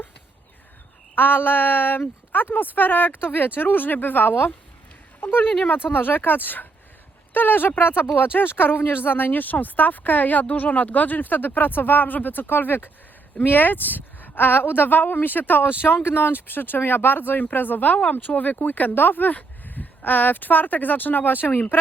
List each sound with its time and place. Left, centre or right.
1.1 s a woman's voice: left
16.0 s a woman's voice: left